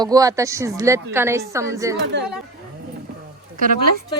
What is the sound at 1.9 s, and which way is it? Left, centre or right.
Speech, right.